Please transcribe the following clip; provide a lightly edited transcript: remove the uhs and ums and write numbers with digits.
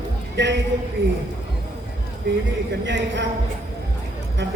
ใหญ่ทุกปี ปีนี้กันใหญ่ครับ